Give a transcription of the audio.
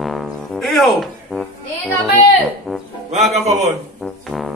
Hijo. Dígame. Ven acá, por favor.